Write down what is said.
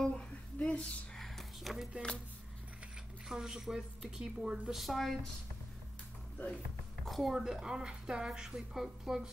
This is everything comes with the keyboard besides the cord that actually plugs.